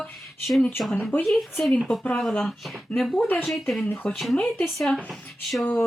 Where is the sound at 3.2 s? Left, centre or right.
Left.